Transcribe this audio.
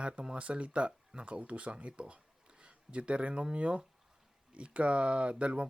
Lahat ng mga salita ng kautosang ito. Deuteronomio ika-20.